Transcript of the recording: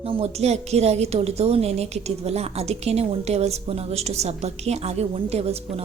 ನಾವು ಮೊದಲೇ ಅಕ್ಕಿ ರಾಗಿ ತೊಳೆದು ನೆನೆಯಕ್ಕಿಟ್ಟಿದ್ವಲ್ಲ, ಅದಕ್ಕೇನೆ 1 ಟೇಬಲ್ ಸ್ಪೂನ್ ಆಗೋಷ್ಟು ಸಬ್ಬಕ್ಕಿ, ಹಾಗೆ 1 ಟೇಬಲ್ ಸ್ಪೂನ್.